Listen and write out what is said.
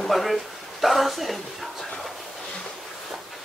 말을 따라서 해보자.